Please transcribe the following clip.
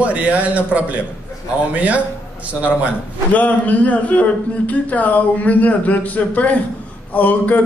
Реально проблемы. А у меня все нормально. Да, меня зовут Никита, а у меня ДЦП. А.